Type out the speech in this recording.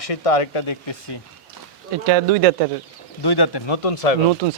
সে তো আরেকটা দেখতেছি। এটা দুই দাঁতের। দুই দাঁতের নতুন ছাগল। নতুন।